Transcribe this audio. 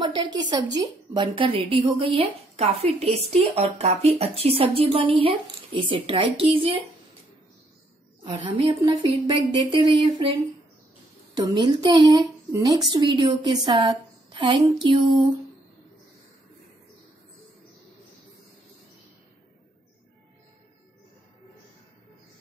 मटर की सब्जी बनकर रेडी हो गई है। काफी टेस्टी और काफी अच्छी सब्जी बनी है। इसे ट्राई कीजिए और हमें अपना फीडबैक देते रहिए फ्रेंड। तो मिलते हैं नेक्स्ट वीडियो के साथ। Thank you.